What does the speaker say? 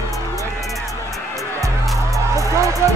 Let's go, baby.